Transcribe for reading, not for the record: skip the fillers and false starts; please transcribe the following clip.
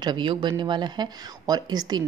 रवि योग बनने वाला है और इस दिन।